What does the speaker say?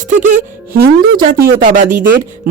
থেকে হিন্দু জাতীয়তাবাদীদের।